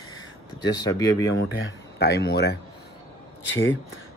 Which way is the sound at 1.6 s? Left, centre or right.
Left.